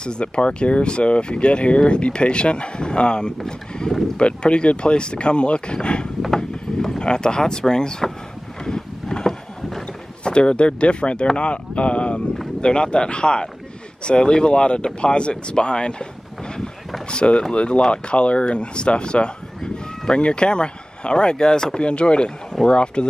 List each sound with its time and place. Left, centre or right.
0.0 s speech: left
6.2 s a sound: centre
7.0 s speech: left
8.6 s boat: centre
10.2 s speech: left
17.1 s speech: left